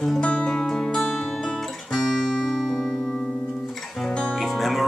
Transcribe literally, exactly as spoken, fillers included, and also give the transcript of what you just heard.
We've memorized.